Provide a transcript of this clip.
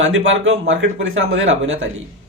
Gandhi park market परिसरामध्ये राबवण्यात आली.